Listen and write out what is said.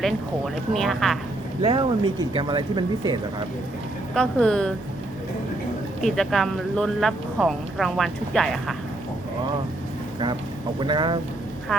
เล่นโขนอะไรพวกเนี้ยค่ะ แล้วมันมีกิจกรรมอะไรที่เป็นพิเศษเหรอครับ ก็คือ กิจกรรมลุ้นรับของรางวัลชุดใหญ่อะค่ะ อ๋อ ครับ ขอบคุณนะครับ ค่ะ